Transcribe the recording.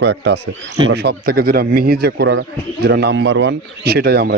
কয়েকটা আছে। আমরা সব থেকে যেটা মিহি যে কোড়া, যেটা নাম্বার 1, সেটাই আমরা।